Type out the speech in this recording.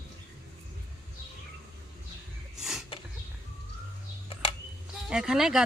এখানে।